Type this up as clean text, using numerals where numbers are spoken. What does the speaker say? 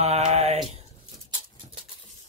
Bye.